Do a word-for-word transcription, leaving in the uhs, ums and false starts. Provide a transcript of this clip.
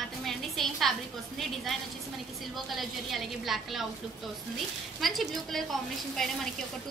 మాత్రమే అండి. Same fabric వస్తుంది. డిజైన్ వచ్చేసి మనకి సిల్వర్ కలర్ జరీ అలాగే black colour outlook తో వస్తుంది. మంచి blue colour combination పైన మనకి ఒక టూ.